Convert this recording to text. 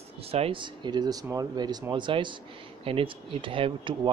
Size, it is a small, very small size, and it have two.